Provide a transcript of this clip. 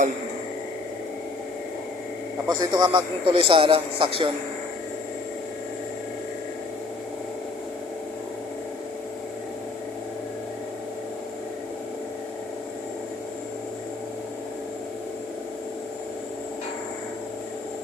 Tapos dito ka magtuloy sa ano, suction.